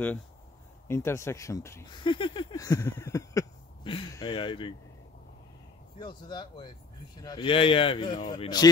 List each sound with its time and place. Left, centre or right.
0.8 s speech: centre
5.9 s speech: centre